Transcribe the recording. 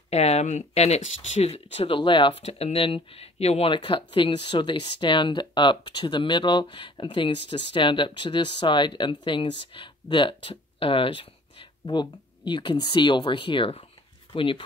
And it's to the left, and then you'll want to cut things so they stand up to the middle, and things to stand up to this side, and things that you can see over here when you